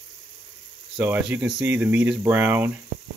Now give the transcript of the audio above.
So as you can see, the meat is brown.